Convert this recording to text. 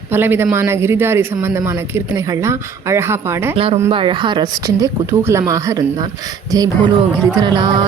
பலவிதமான கிரிதாரி சம்பந்தமான கீர்த்தனைகள்லாம் அழகாக பாட எல்லாம் ரொம்ப அழகாக ரசிச்சுட்டே குதூகலமாக இருந்தான். ஜெய் போலோ கிரிதரலா.